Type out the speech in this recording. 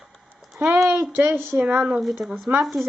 Hej, cześć, siemano, witam was Mati.